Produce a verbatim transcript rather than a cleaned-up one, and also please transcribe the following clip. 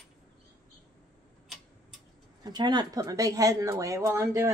I'm trying not to put my big head in the way while I'm doing